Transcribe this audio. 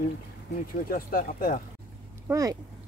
You need to adjust that up there. Right.